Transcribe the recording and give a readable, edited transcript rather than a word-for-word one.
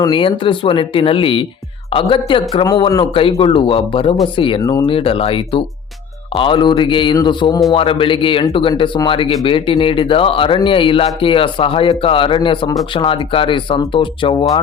ನಿಯಂತ್ರಿಸುವ ನಿಟ್ಟಿನಲ್ಲಿ ಅಗತ್ಯ ಕ್ರಮವನ್ನು ಕೈಗೊಳ್ಳುವ ಭರವಸೆಯನ್ನು ನೀಡಲಾಯಿತು. ಆಲೂರಿಗೆ ಇಂದು ಸೋಮವಾರ ಬೆಳಿಗ್ಗೆ 8 ಗಂಟೆ ಸುಮಾರಿಗೆ ಭೇಟಿ ನೀಡಿದ ಅರಣ್ಯ ಇಲಾಖೆಯ ಸಹಾಯಕ ಅರಣ್ಯ ಸಂರಕ್ಷಣಾಧಿಕಾರಿ ಸಂತೋಷ್ ಚೌಹಾಣ್.